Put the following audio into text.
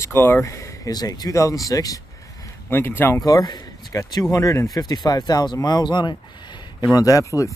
This car is a 2006 Lincoln Towncar. It's got 255,000 miles on it. It runs absolutely